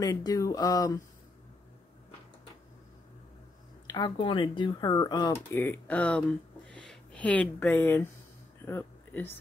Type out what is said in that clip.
And do I'll go on and do her headband. Oh, is